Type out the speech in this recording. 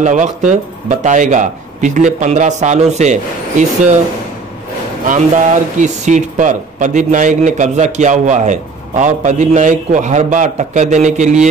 वक्त बताएगा। पिछले 15 सालों से इस आमदार की सीट पर प्रदीप नाइक ने कब्जा किया हुआ है और प्रदीप नाइक को हर बार टक्कर देने के लिए।